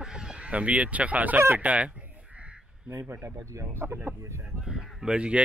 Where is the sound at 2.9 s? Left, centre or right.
Right.